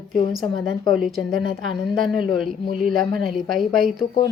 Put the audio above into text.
पिऊन समाधान पावली. चंदनात आनंदानं लोळली. मुलीला म्हणाली, बाई बाई, तू कोण?